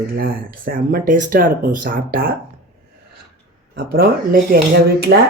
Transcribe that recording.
செம்ம டேஸ்ட்டாக இருக்கும் சாப்பிட்டா. அப்புறம் இன்றைக்கி எங்கள் வீட்டில்.